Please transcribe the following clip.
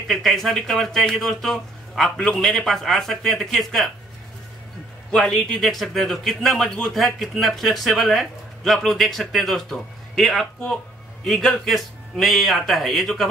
कैसा भी कवर चाहिए दोस्तों, आप लोग मेरे पास आ सकते हैं। देखिए इसका क्वालिटी देख सकते हैं दोस्तों, कितना मजबूत है, कितना फ्लेक्सिबल है, जो आप लोग देख सकते हैं दोस्तों। ये आपको ईगल केस में ये आता है, ये जो कवर।